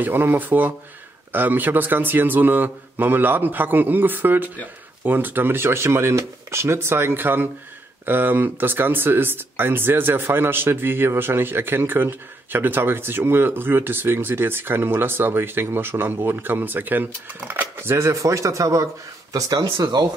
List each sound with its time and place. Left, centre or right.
0.0 s a man's voice: right